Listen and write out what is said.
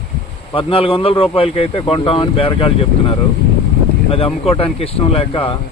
1400 రూపాయలకైతే కొంటామని బేరగాళ్ళు చెప్తున్నారు. అది అమ్ముకోవటానికి ఇష్టం లేక.